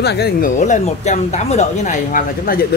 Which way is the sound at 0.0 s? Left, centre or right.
Left.